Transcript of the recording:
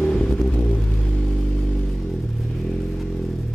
(no speech)